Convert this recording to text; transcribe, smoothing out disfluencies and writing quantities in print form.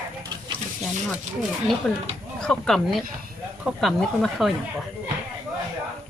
ยายนอด นี่เปิ้นข้าวก่ำนี่ ข้าวก่ำนี่เปิ้นว่าข้าวหยังก่อ